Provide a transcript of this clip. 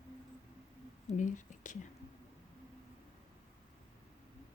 1 2.